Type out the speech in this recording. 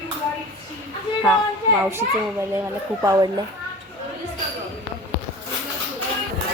हा मावशीचा मोबाईल आहे, मला खूप आवडलं.